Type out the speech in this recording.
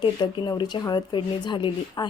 येतं की नवरीची हळद फेडणी झालेली आहे.